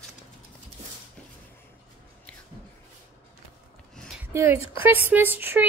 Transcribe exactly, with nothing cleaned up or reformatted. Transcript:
There's a Christmas tree.